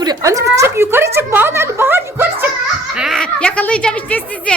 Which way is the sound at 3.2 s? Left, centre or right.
Left.